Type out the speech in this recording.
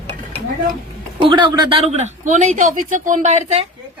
उघडा उघडा दार उघडा. कोण आहे इथे ऑफिसचं? कोण बाहेरचं आहे?